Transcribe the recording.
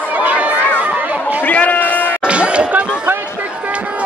栗原、岡本帰ってきて。